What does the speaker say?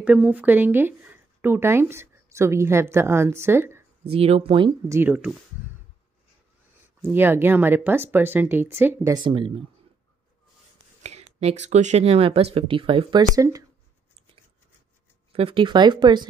पे मूव करेंगे 2 times, so we have the answer 0.02। ये आ गया हमारे पास परसेंटेज से डेसिमल में। नेक्स्ट क्वेश्चन है हमारे पास 55%। 55%